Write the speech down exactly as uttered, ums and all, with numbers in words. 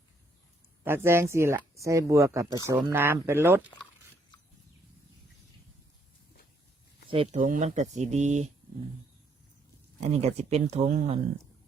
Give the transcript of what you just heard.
ตักแซงสิละใส่บัวกับผสมน้ำเป็นรส ใส่ถุงมันก็สิดีอืม อันนี้ก็สิเป็นถุงมัน